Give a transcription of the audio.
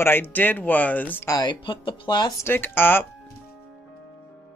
What I did was I put the plastic up.